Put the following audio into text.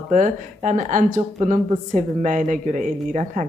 Yəni ən çox bunun bu sevinməyinə görə eləyirəm.